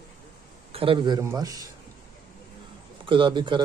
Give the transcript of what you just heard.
Karabiberim var. Bu kadar bir karabiber.